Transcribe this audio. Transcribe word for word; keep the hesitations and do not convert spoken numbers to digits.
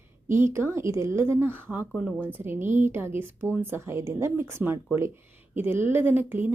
ಈಗ ಇದೆಲ್ಲದನ್ನು ಹಾಕೊಂಡು ಒಂದ್ಸರಿ ನೀಟಾಗಿ ಸ್ಪೂನ್ ಸಹಾಯದಿಂದ ಮಿಕ್ಸ್ ಮಾಡ್ಕೊಳ್ಳಿ. ಇದೆಲ್ಲದನ್ನು ಕ್ಲೀನ್.